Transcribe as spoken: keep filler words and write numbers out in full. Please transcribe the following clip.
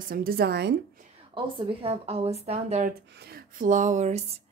Some design. Also, we have our standard flowers.